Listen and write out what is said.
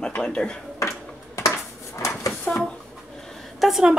My blender. So that's what I'm